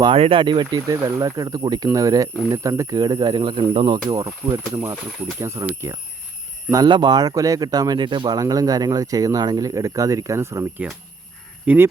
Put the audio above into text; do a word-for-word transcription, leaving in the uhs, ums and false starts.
വാഴയുടെ അടി വെട്ടിയിട്ട് വെള്ളമൊക്കെ എടുത്ത് കുടിക്കുന്നവരെ ഉണ്ണിത്തണ്ട് കേട് കാര്യങ്ങളൊക്കെ ഉണ്ടോ നോക്കി ഉറപ്പ് വരുത്തിയിട്ട് മാത്രം കുടിക്കാൻ ശ്രമിക്കുക. നല്ല വാഴക്കൊലയെ കിട്ടാൻ വേണ്ടിയിട്ട് വളങ്ങളും കാര്യങ്ങളൊക്കെ ചെയ്യുന്നതാണെങ്കിൽ എടുക്കാതിരിക്കാനും ശ്രമിക്കുക. ഇനി.